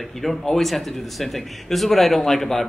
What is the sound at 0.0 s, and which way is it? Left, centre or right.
Speech, centre.